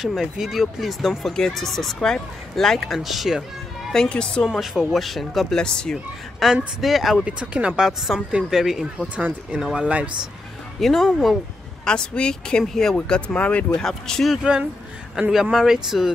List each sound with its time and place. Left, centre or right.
0.0 s speech: centre
3.9 s speech: centre
4.5 s speech: centre
6.4 s speech: centre
7.2 s speech: centre
8.5 s speech: centre
9.1 s speech: right
9.6 s speech: centre
9.8 s speech: right
10.8 s speech: centre
11.8 s speech: centre
13.7 s speech: centre
14.3 s speech: centre